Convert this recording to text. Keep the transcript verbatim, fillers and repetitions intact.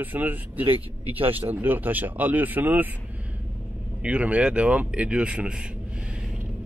Direkt iki H'tan dört H'a alıyorsunuz. Yürümeye devam ediyorsunuz.